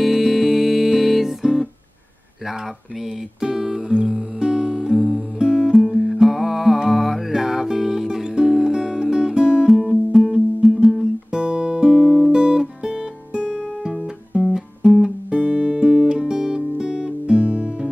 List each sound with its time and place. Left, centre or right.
0.0 s music: centre
3.3 s music: centre
5.4 s music: centre
9.7 s music: centre
11.4 s guitar: centre
14.3 s music: centre